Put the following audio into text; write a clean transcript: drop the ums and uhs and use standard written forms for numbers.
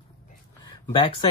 Back side.